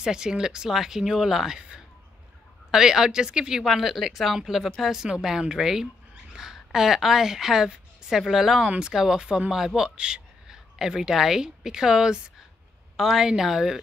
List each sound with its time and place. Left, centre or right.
0.0 s speech: centre
2.7 s a woman's voice: centre